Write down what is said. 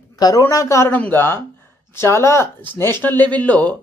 Corona కారణంగా చాలా national లెవెల్లో.